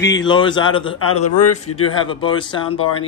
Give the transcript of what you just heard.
Lowers out of the roof. You do have a Bose soundbar in